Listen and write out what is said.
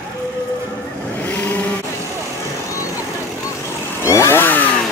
(no speech)